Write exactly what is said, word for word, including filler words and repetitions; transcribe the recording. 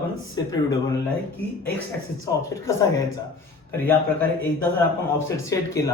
आपण separate video बनवलेला आहे की एक्स ॲक्सिसचा ऑफसेट कसा घ्यायचा. तर या प्रकारे एकदा जर आपण ऑफसेट सेट केला.